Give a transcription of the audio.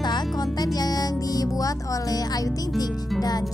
Konten yang dibuat oleh Ayu Ting Ting dan